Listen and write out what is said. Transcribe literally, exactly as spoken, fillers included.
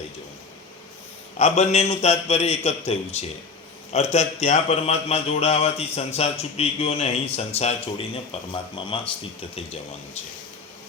જવું. આ બંનેનું તાત્પર્ય એક જ થયું છે. અર્થાત ત્યાં પરમાત્મા જોડાવાથી સંસાર છૂટી ગયો અને અહીં સંસાર છોડીને પરમાત્મામાં સ્થિત થઈ જવાનું છે.